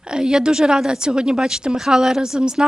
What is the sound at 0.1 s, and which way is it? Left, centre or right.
A woman's voice, centre.